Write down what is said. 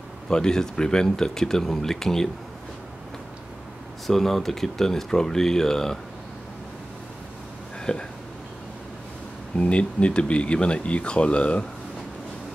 But this is to prevent the kitten from licking it. So now the kitten is probably need to be given an e-collar.